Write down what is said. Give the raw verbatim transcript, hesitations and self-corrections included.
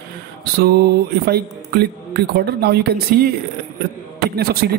So if I click recorder, now you can see thickness of C D.